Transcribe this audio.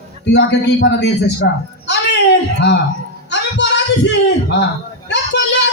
তুই ওকে কি পাড়া দিয়েছিস কা? আমি? হ্যাঁ। আমি পড়া দিছি। হ্যাঁ। এক করলে।